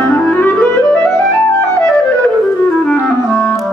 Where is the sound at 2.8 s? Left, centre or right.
Centre.